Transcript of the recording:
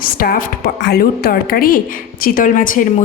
Stuffed আলুর তরকারি, চিতল মাছের।